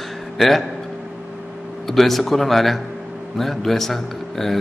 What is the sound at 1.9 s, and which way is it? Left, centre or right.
A man's voice, centre.